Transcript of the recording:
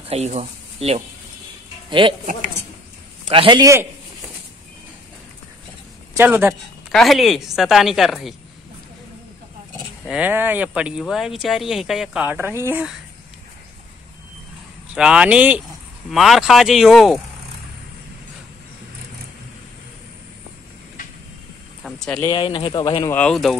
खाई हो, ले। हे, काहे लिए? चल उधर, काहे लिए शैतानी कर रही है? ये पड़िया है बेचारी, यही का ये काट रही है। रानी मार खा जइहो। हम चले आए, नहीं तो बहन वाऊ दौड़।